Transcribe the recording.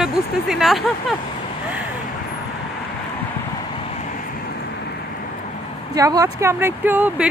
বুঝতেছি না। যাবো আজকে আমরা একটু।